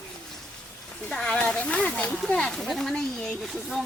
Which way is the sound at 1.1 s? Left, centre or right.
Centre.